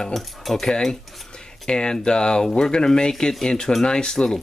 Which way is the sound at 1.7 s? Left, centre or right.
Left.